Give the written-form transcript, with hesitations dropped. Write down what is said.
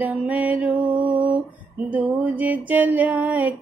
डमरू, दूजे चलिया।